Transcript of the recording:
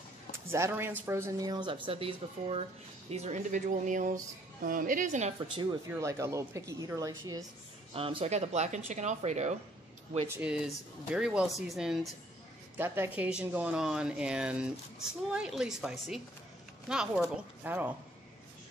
Zatarain's frozen meals. I've said these before. These are individual meals. It is enough for two if you're like a little picky eater like she is. So I got the blackened chicken Alfredo, which is very well seasoned. Got that Cajun going on and slightly spicy. Not horrible at all.